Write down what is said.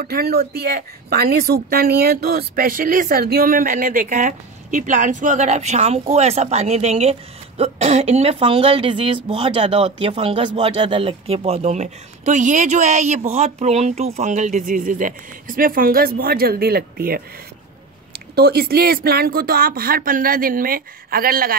ठंड होती है, पानी सूखता नहीं है, तो स्पेशली सर्दियों में मैंने देखा है कि प्लांट्स को अगर आप शाम को ऐसा पानी देंगे तो इनमें फंगल डिजीज़ बहुत ज़्यादा होती है, फंगस बहुत ज़्यादा लगती है पौधों में। तो ये जो है ये बहुत prone to fungal disease है, इसमें फंगस बहुत जल्दी लगती है। तो इसलिए इस प्लांट को तो आप हर 15 दिन में अगर लगा।